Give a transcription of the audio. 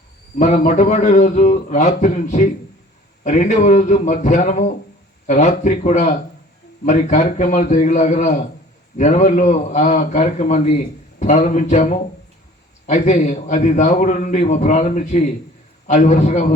మన మొట్టమొదటి రోజు రాత్రి నుంచి రెండవ రోజు మధ్యాహ్నము రాత్రి కూడా మరి కార్యక్రమాలు జరిగేలాగా జనవరిలో ఆ కార్యక్రమాన్ని ప్రారంభించాము. అయితే అది దాగుడు నుండి ప్రారంభించి అది వరుసగా.